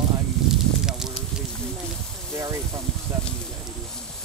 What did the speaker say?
We vary from 70 to 80.